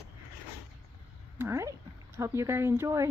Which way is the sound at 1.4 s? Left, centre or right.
Centre.